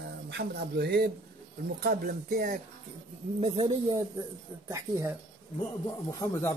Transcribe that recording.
محمد عبد الوهاب، المقابلة نتاعك مثاليه تحكيها. محمد.